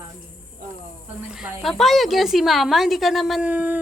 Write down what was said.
Oo. Pag nagpayag. Papayag yan si mama, hindi ka naman.